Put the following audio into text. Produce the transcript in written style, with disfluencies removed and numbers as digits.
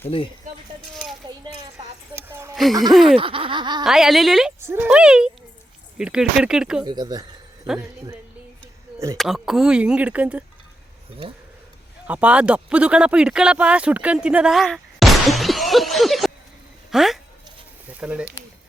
ಆಯ್, ಅಲ್ಲಿ ಅಲ್ಲಿ ಅಲ್ಲಿ. ಉಯ್. ಹಿಡ್ಕೊ ಹಿಡ್ಕೊ ಹಿಡ್ಕೊ ಹಿಡ್ಕೊ. ಅಕ್ಕು ಹೆಂಗ್ ಹಿಡ್ಕಂತ ಅಪ್ಪ, ದಪ್ಪದು ಕಣಪ್ಪ, ಹಿಡ್ಕೊಳಪ್ಪ, ಸುಟ್ಕೊಂಡ್ ತಿನ್ನದ. ಹಾ.